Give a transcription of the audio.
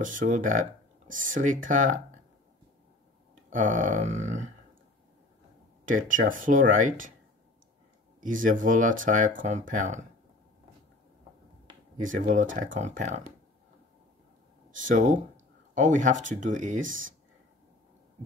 So that silica tetrafluoride is a volatile compound. Is a volatile compound. So all we have to do is